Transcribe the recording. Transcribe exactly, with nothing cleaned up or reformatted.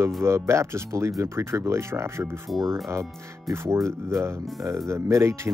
Of uh, Baptists believed in pre-tribulation rapture before uh, before the uh, the mid eighteen.